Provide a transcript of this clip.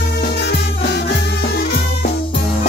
(no speech)